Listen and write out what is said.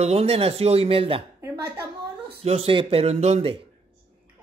¿Dónde nació Imelda? En Matamoros. Yo sé, pero ¿en dónde?